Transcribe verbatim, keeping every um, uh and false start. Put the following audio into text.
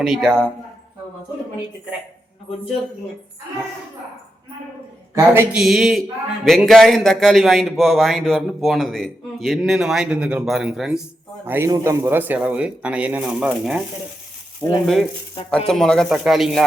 பண்ணிட்டா? ஆமா, சுத்தம் பண்ணிட்டு இருக்கிறேன். கொஞ்சம் இருக்குங்க. கடைக்கு வெங்காயம் தக்காளி வாங்கிட்டு போ வாங்கிட்டு வரணும்னு போனது. என்னென்னு வாங்கிட்டு வந்துருக்கிறோம் பாருங்க ஃப்ரெண்ட்ஸ். ஐநூற்றம்பது ரூபா செலவு. ஆனால் என்னென்ன பாருங்க, பூண்டு, பச்சை மிளகா, தக்காளிங்களா.